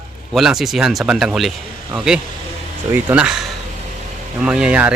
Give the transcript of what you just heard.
Walang sisihan sa bandang huli. Okay? So ito na yung mangyayari.